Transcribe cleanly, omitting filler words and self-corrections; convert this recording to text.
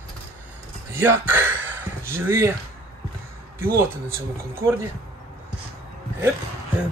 Як жили пілоти на цьому Конкорді. Еп.